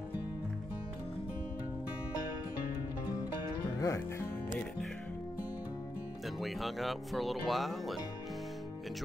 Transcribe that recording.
All right, we made it. Then we hung out for a little while and enjoyed.